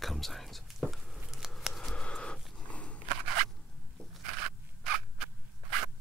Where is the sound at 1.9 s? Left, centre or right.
Centre.